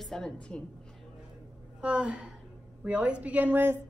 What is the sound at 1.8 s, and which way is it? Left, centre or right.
A woman's voice, centre.